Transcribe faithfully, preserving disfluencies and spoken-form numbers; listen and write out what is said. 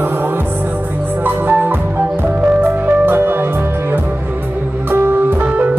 Mỗi sớm tỉnh giấc, mắt anh kiếm tìm.